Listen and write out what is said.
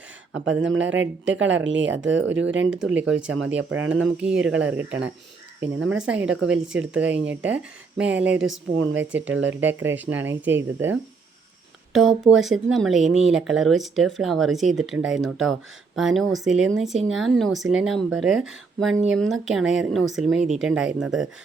അപ്പോൾ അത് നമ്മൾ റെഡ് കളറിൽ അത് ഒരു 2 തുള്ളി ഒഴിച്ചാൽ മതി. അപ്പോഴാണ് നമുക്ക് ഈ ഒരു കളർ കിട്ടണത്. പിന്നെ നമ്മുടെ സൈഡൊക്കെ വലിച്ചെടുത്ത് കഴിഞ്ഞിട്ട് മേലെ ഒരു സ്പൂൺ വെച്ചിട്ടുള്ളൊരു ഡെക്കറേഷനാണ് ചെയ്തത്. ടോപ്പ് വശത്ത് നമ്മൾ ഈ നീല കളർ വെച്ചിട്ട് ഫ്ലവർ ചെയ്തിട്ടുണ്ടായിരുന്നു കേട്ടോ. അപ്പോൾ ആ നോസിൽ എന്ന് വെച്ച് കഴിഞ്ഞാൽ നോസിലെ നമ്പർ 1M എന്നൊക്കെയാണ് നോസിൽ എഴുതിയിട്ടുണ്ടായിരുന്നത്.